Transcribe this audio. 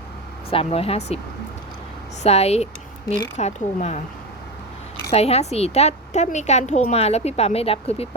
350ไซส์มีลูกค้าโทรมา ไซส์54ถ้ามีการโทรมาแล้วพี่ปาไม่รับคือพี่ปา